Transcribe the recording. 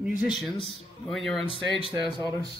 Musicians, when you're on stage, there's always